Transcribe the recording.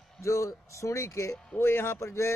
जो सुड़ी के, वो यहाँ पर जो है।